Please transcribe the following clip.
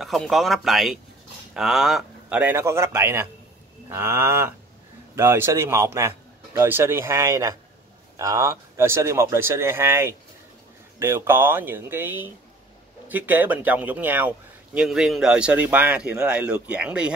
Nó không có cái nắp đậy. Đó, ở đây nó có cái nắp đậy nè. Đó, đời series 1 nè, đời series 2 nè. Đó, đời series 1, đời series 2 đều có những cái thiết kế bên trong giống nhau, nhưng riêng đời series 3 thì nó lại lược giản đi.